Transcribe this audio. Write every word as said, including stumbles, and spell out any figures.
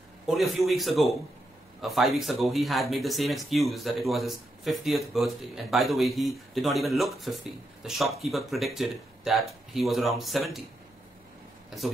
Only a few weeks ago, uh, five weeks ago, he had made the same excuse that it was his fiftieth birthday. And by the way, he did not even look fifty. The shopkeeper predicted that he was around seventy. And so